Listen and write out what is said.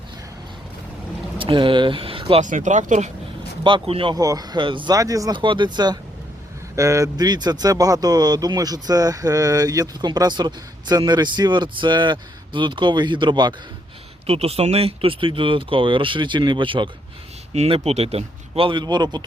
Класний трактор. Бак у нього ззаді знаходиться. Дивіться, це багато думаю, що це є тут компресор, це не ресівер, це додатковий гідробак. Тут основний, тут стоїть додатковий розширительний бачок. Не путайте. Вал відбору.